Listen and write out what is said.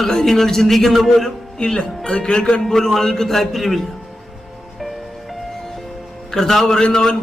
കാര്യങ്ങൾ ചിന്തിക്കുന്ന പോലും ഇല്ല. അത് കേൾക്കാൻ പോലും ആളുകൾക്ക് താല്പര്യമില്ല. കർത്താവ് പറയുന്നവൻ.